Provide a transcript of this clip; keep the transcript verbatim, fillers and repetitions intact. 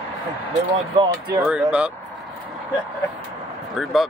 They want volunteer. Worried about worried about.